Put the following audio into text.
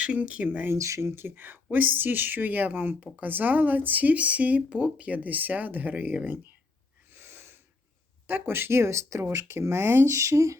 Меншенькі, меншенькі. Ось ці, що я вам показала, ці всі по 50 гривень. Також є ось трошки менші.